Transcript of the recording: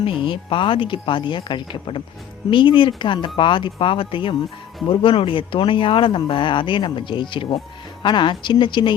பாதிக்கு பாதியாக கழிக்கப்படும். மீதி இருக்க அந்த பாதி பாவத்தையும் முருகனுடைய துணையால் அதையும் நம்ம ஜெயிச்சிருவோம். ஆனால் சின்ன சின்ன